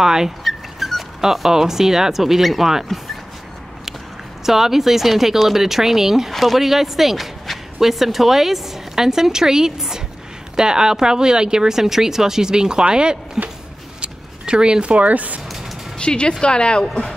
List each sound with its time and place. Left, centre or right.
0.0 s speech: centre
4.5 s speech: centre; by 15.4 s right
16.0 s a woman's voice: centre